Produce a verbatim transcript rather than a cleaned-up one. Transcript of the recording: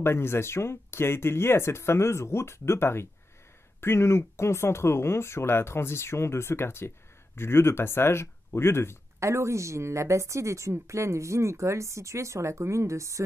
Urbanisation qui a été liée à cette fameuse route de Paris. Puis nous nous concentrerons sur la transition de ce quartier, du lieu de passage au lieu de vie. À l'origine, la Bastide est une plaine vinicole située sur la commune de Senonches.